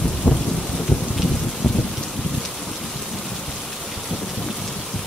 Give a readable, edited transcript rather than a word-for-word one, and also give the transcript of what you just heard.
(no speech)